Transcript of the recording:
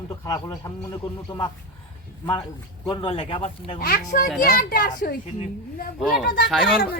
তো খারাপ হলো, আমি মনে করবো তোমাক গন্ডগোল লাগে, আবার চিন্তা করবো। 100 কি আর 150 কি? ও, সাইওয়াল।